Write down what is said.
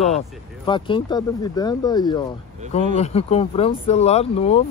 Ó, pra quem tá duvidando aí, ó. Compramos celular novo.